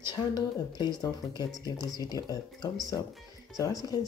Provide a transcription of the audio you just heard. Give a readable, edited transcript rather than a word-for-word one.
Channel, and please don't forget to give this video a thumbs up. So as you can